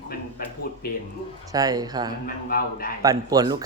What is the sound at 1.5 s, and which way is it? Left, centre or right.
Speech, centre.